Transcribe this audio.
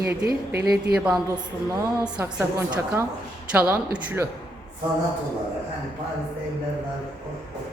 Belediye bandosuna saksafon çalan üçlü. Sanat olarak hani Paris'te evler var.